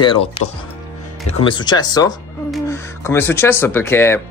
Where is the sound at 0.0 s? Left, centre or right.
Centre.